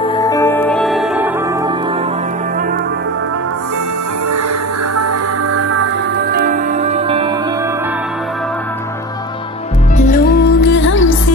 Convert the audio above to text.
लोग हमसे।